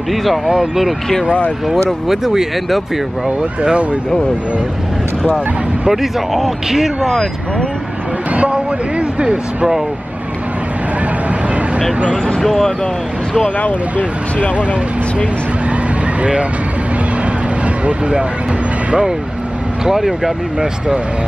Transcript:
These are all little kid rides, but what did we end up here, bro? What the hell are we doing, bro? Bro, these are all kid rides, bro. Bro, what is this, bro? Hey, bro, let's just go on that one up there. You see that one that swings? Yeah. We'll do that one. Bro, Claudio got me messed up.